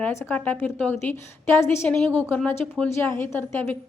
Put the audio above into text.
घड्याळाचा काटा फिरतो अगदी त्याच दिशेने हे गोकर्णाचे फूल जे आहे तर त्या व्यक्ती.